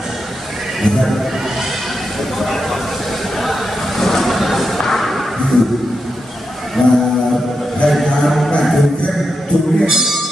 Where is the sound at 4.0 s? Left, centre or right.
Centre.